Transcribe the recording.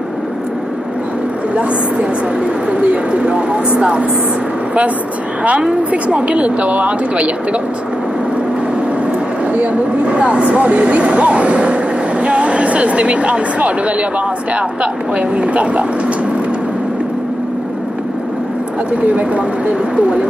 Glass till en sån liten, det är ju inte bra någonstans. Fast han fick smaka lite och han tyckte det var jättegott. Det är ju ändå ditt ansvar, det är ju ditt barn. Ja, precis. Det är mitt ansvar. Då väljer jag vad han ska äta och inte äta. Jag tycker det verkar vara en väldigt dålig.